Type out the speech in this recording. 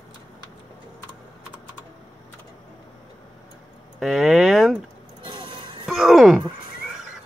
And boom!